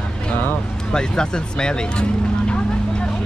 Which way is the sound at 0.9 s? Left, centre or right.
Centre.